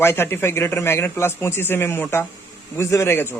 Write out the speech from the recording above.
Y35 গ্রেডের magnet plus 25 mm মোটা, বুঝতে পেরে গেছো?